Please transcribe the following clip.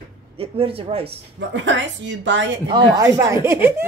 Where is the rice? Rice, you buy it. Oh, I buy.